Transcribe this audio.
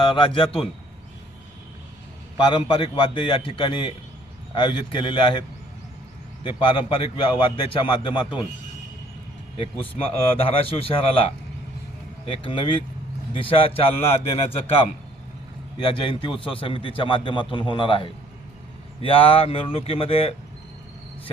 राज्यातून पारंपरिक वाद्य या ठिकाणी आयोजित केलेले आहेत. ते पारंपरिक वाद्याच्या माध्यमातून एक धाराशिव शहराला एक नवी दिशा, चालना देण्याचं काम या जयंती उत्सव समितीच्या माध्यमातून होणार आहे. या मिरवणुकीमध्ये.